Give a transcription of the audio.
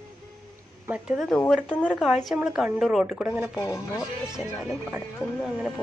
മറ്റേത് ദൂരത്തുനിന്നൊരു കാഴ്ച നമ്മൾ കണ്ടു റോട്ടിൽ കൂടെ ഇങ്ങനെ പോകുമ്പോൾ. പക്ഷെ എന്നാലും അടുത്തുനിന്ന് അങ്ങനെ.